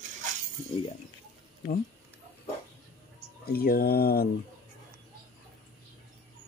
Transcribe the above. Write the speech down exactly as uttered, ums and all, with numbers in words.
Ayan. No? Ayan.